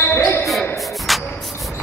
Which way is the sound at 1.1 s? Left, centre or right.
Centre.